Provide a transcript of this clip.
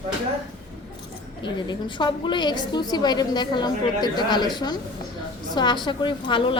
এই যে দেখুন, সবগুলো এক্সক্লুসিভ আইটেম দেখালাম প্রত্যেকটা কালেকশন। সো আশা করি ভালো।